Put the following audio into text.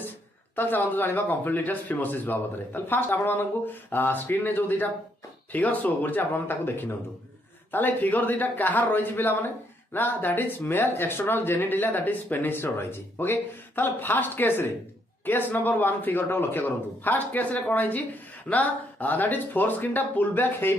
ତାହେଲେ ଚାଲନ୍ତୁ ଜାଣିବା କମ୍ପ୍ଲିଟ୍ ଡିଟେଲ୍ସ ଫିମୋସିସ୍ ବାବଦରେ। ତାହେଲେ ଫାର୍ଷ୍ଟ ଆପଣମାନଙ୍କୁ ସ୍କ୍ରିନ୍ରେ ଯୋଉ ଦୁଇଟା ଫିଗର ଶୋ କରୁଛି, ଆପଣମାନେ ତାକୁ ଦେଖି ନିଅନ୍ତୁ। ତାହେଲେ ଫିଗର ଦୁଇଟା କାହାର ରହିଛି ପିଲାମାନେ ନା that is male external genitalia, that is ପେନିସର ରହିଛି। ଓକେ, ତାହେଲେ ଫାର୍ଷ୍ଟ କେସ୍ରେ, କେସ୍ ନମ୍ବର 1 ଫିଗରଟାକୁ ଲକ୍ଷ୍ୟ କରନ୍ତୁ। ଫାର୍ଷ୍ଟ କେସ୍ରେ କ'ଣ ହେଇଛି ନା that is four ସ୍କିନ୍ଟା pool back ହେଇ।